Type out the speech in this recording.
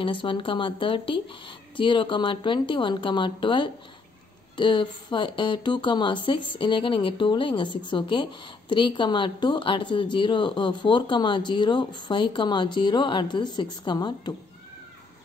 -1, 30, 0, 20, 1, 12, 2, 6 இல்லையாக்கா நீங்கள் 2வில் இங்கே 6. ஓகே, 3, 2, அடுத்தது 0, 4, 0, 5, 0, அடுத்தது 6, 2.